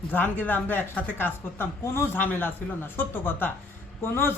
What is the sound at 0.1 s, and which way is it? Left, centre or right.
A woman's voice, left.